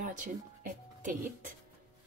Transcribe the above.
PH-in e 8.